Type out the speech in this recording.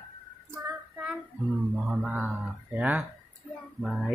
Maafkan. Mohon maaf ya. Ya. Baik.